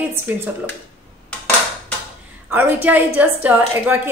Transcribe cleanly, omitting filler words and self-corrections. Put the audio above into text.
Screenshot ল'ব। আৰু এতিয়া এই জাষ্ট এগৰাকী।